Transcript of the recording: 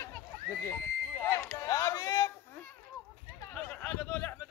يا حبيب. آخر حاجة دول يا أحمد.